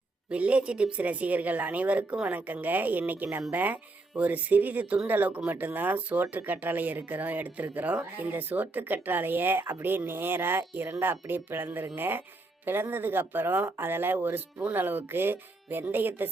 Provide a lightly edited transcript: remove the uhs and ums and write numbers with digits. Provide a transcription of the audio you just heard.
Village tips ரசிகர்கள் அனைவருக்கும் வணக்கங்க. இன்னைக்கு நம்ம ஒரு சிறிது துண்டளவுக்கு மட்டும்தான் சோற்று கற்றாழை எடுத்திருக்கிறோம். இந்த சோற்று கற்றாழையை அப்படியே நேராக இரண்டாக அப்படியே பிளந்துருங்க. பிளந்ததுக்கு அப்புறம் அதில் ஒரு ஸ்பூன் அளவுக்கு வெந்தயத்தை.